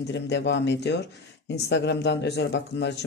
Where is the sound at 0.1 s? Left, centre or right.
Left.